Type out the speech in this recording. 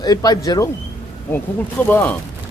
850? 어, 구글 찍어봐.